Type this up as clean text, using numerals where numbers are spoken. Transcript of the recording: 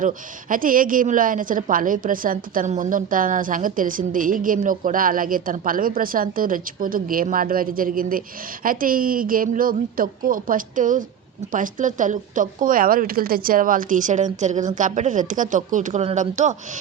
అయితే ఏ గేమ్లో అయినా సరే పల్లవి ప్రశాంత్ తన ముందు ఉంటానన్న సంగతి తెలిసింది. ఈ గేమ్లో కూడా అలాగే తన పల్లవి ప్రశాంత్ రెచ్చిపోతూ గేమ్ ఆడడం అయితే జరిగింది. అయితే ఈ గేమ్లో తక్కువ ఫస్ట్లో తక్కువ ఎవరు ఇటుకలు తెచ్చారో వాళ్ళు తీసేయడం జరిగింది. కాబట్టి రతిక తక్కువ ఇటుకలు ఉండడంతో.